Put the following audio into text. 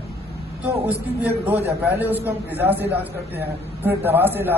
तो उसकी भी एक डोज है। पहले उसको हम ग़िज़ा से इलाज करते हैं, फिर दवा से इलाज।